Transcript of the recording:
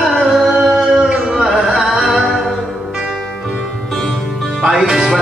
País.